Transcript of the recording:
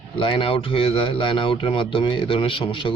Line out হয়ে যায়। Line আউটের মাধ্যমে এ ধরনের সমস্যা।